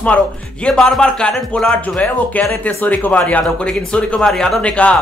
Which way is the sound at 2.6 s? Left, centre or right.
Left.